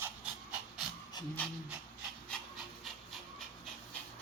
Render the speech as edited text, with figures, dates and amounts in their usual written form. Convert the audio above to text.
Yan.